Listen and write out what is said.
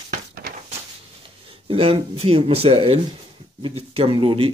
الآن في مسائل بدي تكملوا لي.